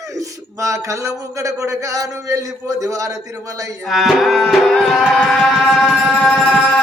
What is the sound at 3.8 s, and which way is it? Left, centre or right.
Music, centre.